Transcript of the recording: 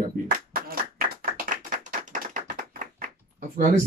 આપીએ. અફઘાનિસ્તાન.